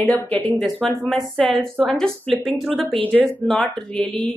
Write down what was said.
Ended up getting this one for myself. So I'm just flipping through the pages, not really